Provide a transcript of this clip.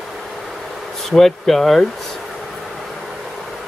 Sweat guards.